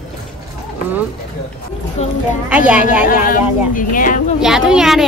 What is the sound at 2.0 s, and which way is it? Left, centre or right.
Speech, left.